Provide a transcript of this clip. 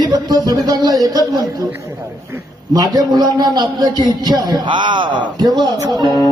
मी फक्त संविधानाला एकच म्हणतो, माझ्या मुलांना नाचण्याची इच्छा आहे तेव्हा.